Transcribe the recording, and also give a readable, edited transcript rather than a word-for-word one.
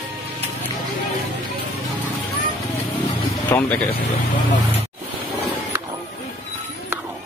Front ଦେଖେଇ।